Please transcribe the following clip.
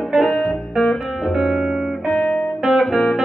(no speech)